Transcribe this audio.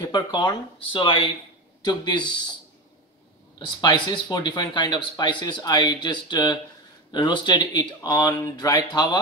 Peppercorn. So I took these spices, four different kind of spices. I just roasted it on dry tawa.